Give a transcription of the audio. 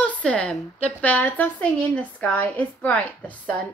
Awesome! The birds are singing, the sky is bright, the sun